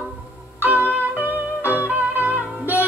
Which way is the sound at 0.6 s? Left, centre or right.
Right.